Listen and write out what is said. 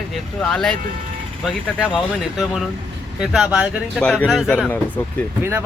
घेतो आलाय, तू बघितलं त्या भावामध्ये नेतोय म्हणून त्याचा बार्गेनिंग तर बार्गेनिंग करणारच आहे ना. करणारच, ओके. बिना.